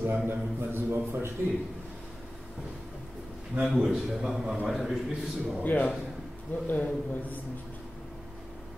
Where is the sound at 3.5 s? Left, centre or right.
Right.